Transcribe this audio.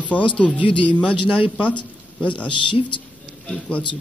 For us to view the imaginary part, press a shift equal to.